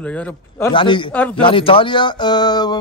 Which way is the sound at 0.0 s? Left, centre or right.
Centre.